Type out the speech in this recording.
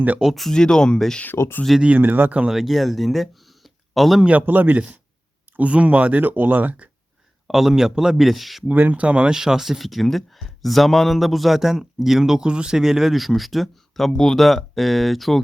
37.15, 37.20 rakamlara geldiğinde alım yapılabilir. Uzun vadeli olarak alım yapılabilir. Bu benim tamamen şahsi fikrimdir. Zamanında bu zaten 29'lu seviyelere düşmüştü. Tabi burada çoğu